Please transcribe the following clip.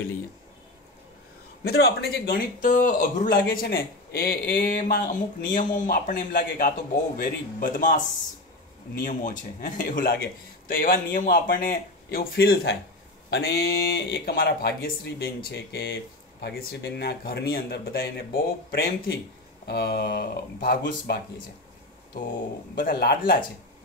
લઈએ. મિત્રો, આપણે જે ગણિત અઘરું લાગે છે ને, એમાં અમુક નિયમો આપણને એમ લાગે કે આ તો બહુ વેરી બદમાશ નિયમો છે, એવું લાગે. તો એવા નિયમો આપણને એવું ફીલ થાય. અને એક અમારા ભાગ્યશ્રીબેન છે કે ભાગ્યશ્રીબેનના ઘરની અંદર બધા એને બહુ પ્રેમથી ભાગુસ બાકી છે, તો બધા લાડલા છે.